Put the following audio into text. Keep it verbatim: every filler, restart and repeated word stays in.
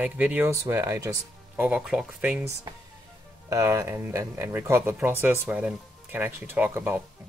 Make videos where I just overclock things uh, and, and, and record the process, where I then can actually talk about.